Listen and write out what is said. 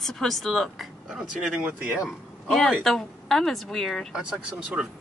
Supposed to look. I don't see anything with the M. Oh, wait. Yeah, The M is weird. That's like some sort of